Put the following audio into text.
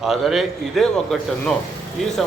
ಆದರೆ ಇದೇ ಒಗ್ಗಟ್ಟನ್ನು ಈ.